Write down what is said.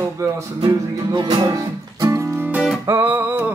A little bit on some music, a little bit. Oh.